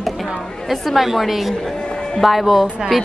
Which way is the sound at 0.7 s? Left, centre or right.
Centre.